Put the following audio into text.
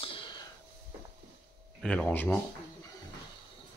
Et le rangement.